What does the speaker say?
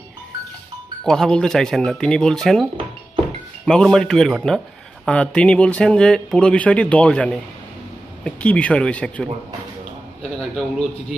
কথা বলতে চাইছেন না। তিনি বলছেন মাগুরমারি 2 এর ঘটনা, তিনি বলছেন যে পুরো বিষয়টি দল জানে। কি বিষয় রয়েছে অ্যাকচুয়ালি? দেখেন, একটা উড়ো চিঠি।